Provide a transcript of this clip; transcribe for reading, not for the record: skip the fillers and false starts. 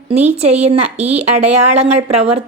നീ ചെയ്യുന്ന ഈ അടയാളങ്ങൾ.